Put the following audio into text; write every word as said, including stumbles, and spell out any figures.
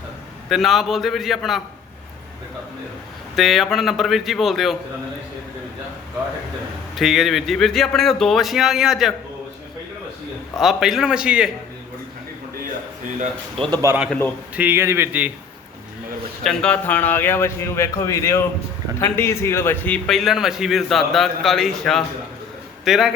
تے ناں بولدے ویر جی اپنا تے اپنا نمبر ویر جی بول دیو۔ ٹھیک ہے جی ویر جی۔ ویر جی، اپنے کول دو وچھیاں آ گئیاں اج۔ دو وچھیاں، پہلن وچھی آ۔ آ پہلن وچھی جے؟ ہاں جی، بڑی ٹھنڈی ٹھنڈی آ، سیل آ، ددھ باراں کلو۔ ٹھیک ہے جی ویر جی۔ مگر وچھا۔ چنگا تھن آ گیا وچھی نوں، ویکھو ویریو، ٹھنڈی سیل وچھی، پہلن وچھی ویر دادا کالی شاہ تیراں۔